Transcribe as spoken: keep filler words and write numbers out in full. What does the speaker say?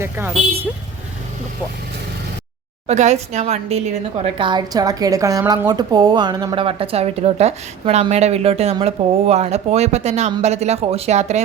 ഇതൊക്കെ അടച്ച് നമുക്ക് പോവാം. അപ്പോൾ ഗൈസ്, ഞാൻ വണ്ടിയിലിരുന്ന് കുറേ കാഴ്ചകളൊക്കെ എടുക്കണം. നമ്മൾ അങ്ങോട്ട് പോവുകയാണ്, നമ്മുടെ വട്ടച്ചാ വീട്ടിലോട്ട്, നമ്മുടെ അമ്മയുടെ വീട്ടിലോട്ട് നമ്മൾ പോവുകയാണ്. പോയപ്പോൾ തന്നെ അമ്പലത്തിലെ ഘോഷയാത്രയും.